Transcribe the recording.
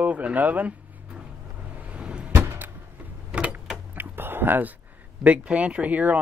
And oven. Has big pantry here.